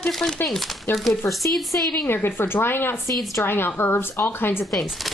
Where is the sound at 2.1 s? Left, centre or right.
Left.